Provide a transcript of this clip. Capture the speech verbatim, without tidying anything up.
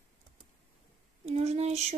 Нужно еще.